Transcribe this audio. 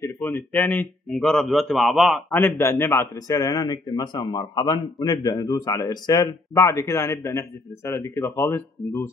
التليفون الثاني ونجرب دلوقتي مع بعض. هنبدا نبعت رسالة هنا، نكتب مثلا مرحبا ونبدا ندوس على إرسال. بعد كده هنبدا نحذف الرسالة دي كده خالص، ندوس.